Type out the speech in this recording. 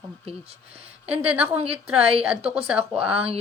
Akong page. And then akong gi-try adto ko sa ako ang.